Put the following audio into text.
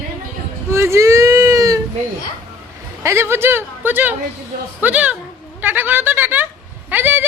পুজু, এই যে পুজু, পুজু, পুজু, টাটা করো তো, টাটা। এই যে, এই যে।